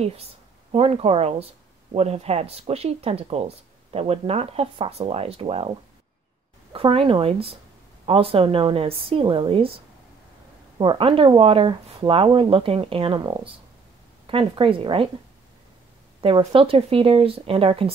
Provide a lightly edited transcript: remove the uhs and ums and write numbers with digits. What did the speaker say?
Reefs, horn corals would have had squishy tentacles that would not have fossilized well. Crinoids, also known as sea lilies, were underwater flower-looking animals. Kind of crazy, right? They were filter feeders and are